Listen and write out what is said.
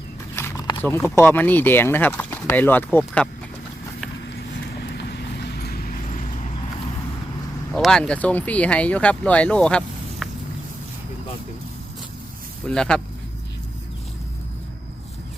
สมก็พอมานี่แดงนะครับใบหลอดครบครับ เพราะว่านกับทรงฟรีให้อยู่ครับ100 โลครับ เป็นบางถึง คุณแล้วครับ